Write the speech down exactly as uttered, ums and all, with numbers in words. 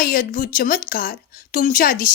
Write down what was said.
काही अद्भुत चमत्कार तुमच्या दिशेने.